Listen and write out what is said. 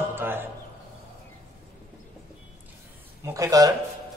होता है। मुख्य कारण।